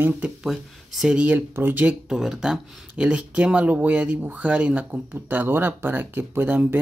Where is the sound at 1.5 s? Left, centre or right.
Right.